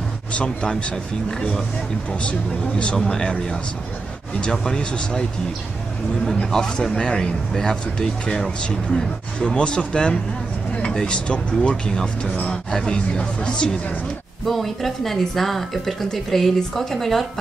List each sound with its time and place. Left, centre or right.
0.3 s speech: left
2.8 s speech: centre
4.4 s speech: centre
6.2 s speech: centre
14.4 s speech: centre